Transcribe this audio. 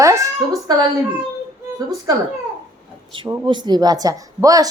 সবুজ কালার নিবি, সবুজ কালার। সবুজ লিবা। আচ্ছা, বয়স।